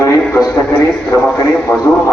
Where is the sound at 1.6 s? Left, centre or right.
Centre.